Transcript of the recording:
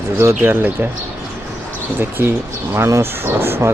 Zero দেওয়ার লেগে। দেখি মানুষ সবসময়।